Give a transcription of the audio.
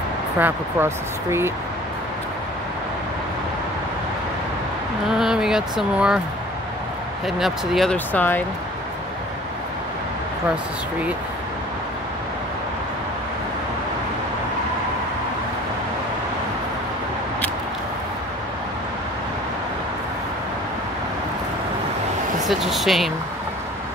Crap across the street. We got some more heading up to the other side across the street. It's such a shame.